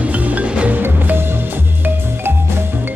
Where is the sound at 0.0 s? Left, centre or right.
Right.